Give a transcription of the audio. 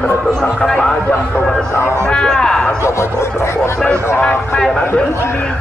ទៅសង្កបាចាំទៅវត្តសោសូមឲ្យបងប្រុសបងស្រីទាំងអស់គ្នាណាទៀត។